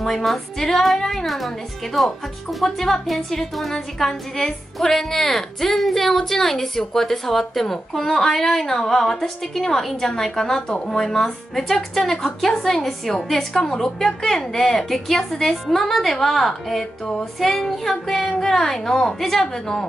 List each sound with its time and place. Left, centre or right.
0.0 s a woman's voice: centre